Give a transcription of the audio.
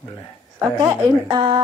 Boleh. Oke,